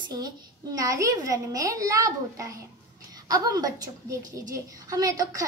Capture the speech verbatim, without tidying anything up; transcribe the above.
से नारी व्रण में लाभ होता है। अब हम बच्चों को देख लीजिए, हमें तो।